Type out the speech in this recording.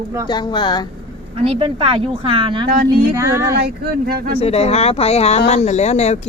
จังว่า อันนี้เป็นป่ายูคานะ ตอนนี้เกิดอะไรขึ้นคะท่าน สิได้หาไผหามันนั่นแหล้วแนว